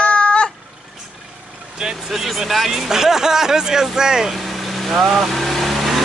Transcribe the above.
This is Max. I was gonna say.